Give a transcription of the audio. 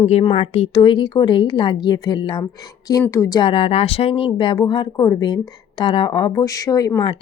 মাটি তৈরি করেই লাগিয়ে ফেললাম। কিন্তু যারা রাসায়নিক ব্যবহার করবেন তারা অবশ্যই মাটি।